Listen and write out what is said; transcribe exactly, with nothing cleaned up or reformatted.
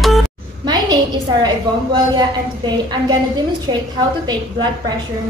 My name is Sarah Yvonne Buellia, and today I'm gonna demonstrate how to take blood pressure.